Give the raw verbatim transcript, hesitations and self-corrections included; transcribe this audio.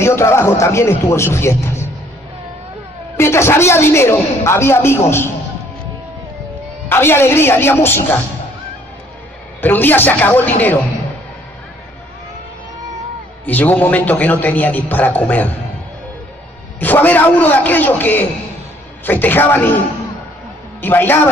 Dio trabajo también estuvo en sus fiestas. Mientras había dinero, había amigos, había alegría, había música. Pero un día se acabó el dinero. Y llegó un momento que no tenía ni para comer. Y fue a ver a uno de aquellos que festejaban y, y bailaban.